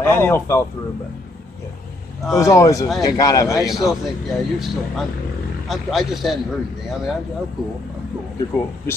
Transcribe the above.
Anil fell through, but yeah. It was always a kind of a, I still think, yeah, you're still. I just hadn't heard anything. I mean, I'm cool. I'm cool. You're cool. You're